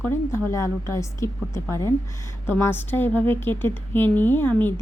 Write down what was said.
করেন তাহলে আলুটা স্কিপ করতে পারেন। তো মাছটা এভাবে কেটে ধুয়ে নিয়ে আমি।